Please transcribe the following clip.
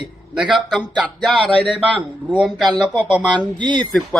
นะครับกำจัดหญ้าอะไรได้บ้าง รวมกันแล้วก็ประมาณ 20 กว่า